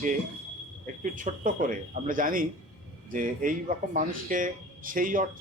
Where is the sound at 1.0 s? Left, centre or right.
Right.